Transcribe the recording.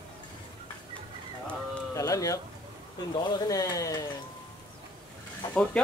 Cas lawv niam pw ntov los thiab ne.